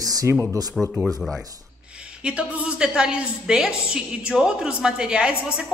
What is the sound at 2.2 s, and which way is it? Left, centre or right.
A woman's voice, centre.